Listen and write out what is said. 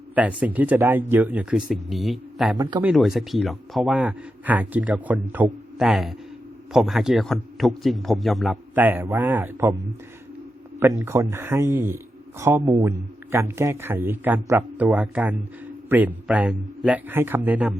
แต่สิ่งที่จะได้เยอะเนี่ยคือสิ่งนี้ แต่มันก็ไม่รวยสักทีหรอก เพราะว่าหากินกับคนทุกข์แต่ ผมหากินกับคนทุกข์จริง ผมยอมรับ แต่ว่าผม เป็นคนให้ข้อมูล การแก้ไข การปรับตัว การเปลี่ยนแปลง และให้คำแนะนำ